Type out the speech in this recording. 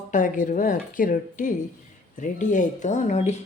ಆಗಿರುವ ಅಕ್ಕಿ ರೊಟ್ಟಿ ರೆಡಿ ಆಯಿತು ನೋಡಿ.